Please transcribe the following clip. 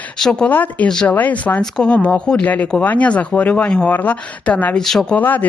Шоколад із желе ісландського моху для лікування захворювань горла та навіть шоколад.